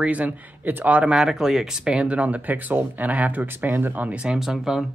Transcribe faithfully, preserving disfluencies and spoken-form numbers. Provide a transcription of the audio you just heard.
Reason, it's automatically expanded on the Pixel, and I have to expand it on the Samsung phone.